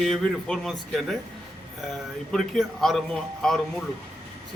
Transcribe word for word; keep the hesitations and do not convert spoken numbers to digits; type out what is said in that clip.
Every four మంత్స్కి అంటే ఆ, ఇప్పటికీ ఆరు మూ ఆరు మూడు.